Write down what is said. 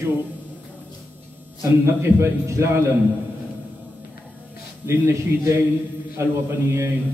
أن نقف إجلالا للنشيدين الوطنيين.